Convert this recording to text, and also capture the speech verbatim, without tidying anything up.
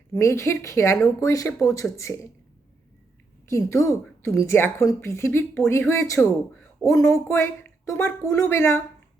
মেঘের খেয়া নৌকো এসে পৌঁছচ্ছে। কিন্তু তুমি যে এখন পৃথিবীর পরী হয়েছ, ও নৌকোয় তোমার কুলোবে না।